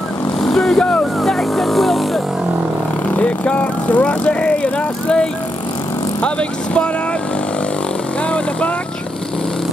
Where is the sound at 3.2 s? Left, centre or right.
Left.